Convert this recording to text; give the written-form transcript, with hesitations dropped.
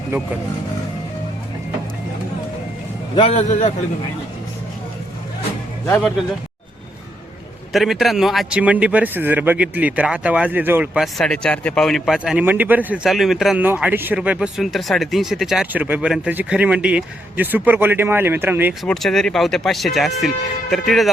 Local. जा जा जा जा, खाली जा पटकन जा. तर मित्रांनो, आजची मंडी परिस्थिती जर बघितली तर आता वाजले जवळपास 4:30 ते 4:45 आणि मंडी परिस्थिती चालू आहे मित्रांनो 250 रुपयापासून तर 350 ते 400 रुपयापर्यंतची खरी मंडी आहे. जी सुपर क्वालिटी माल आहे मित्रांनो, एक्सपोर्टच्या जरी पावत्या 500च्या असतील तर तिथे.